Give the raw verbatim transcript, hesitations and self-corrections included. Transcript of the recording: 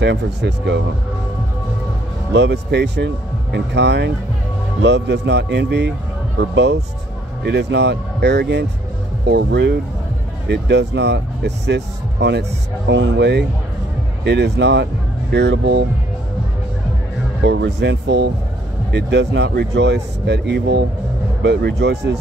San Francisco. Love is patient and kind. Love does not envy or boast. It is not arrogant or rude. It does not insist on its own way. It is not irritable or resentful. It does not rejoice at evil, but rejoices.